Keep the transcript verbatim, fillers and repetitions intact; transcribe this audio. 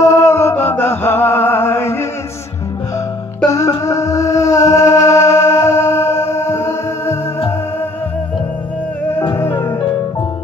Above the highest bough.